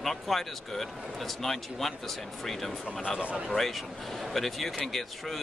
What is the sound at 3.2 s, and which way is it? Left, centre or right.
Speech, right.